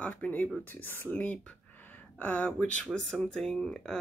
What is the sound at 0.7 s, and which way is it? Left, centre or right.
Speech, left.